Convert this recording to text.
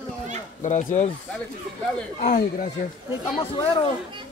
Gracias. Ay, gracias. Necesitamos suero.